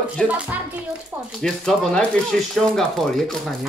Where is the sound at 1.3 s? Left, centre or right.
Centre.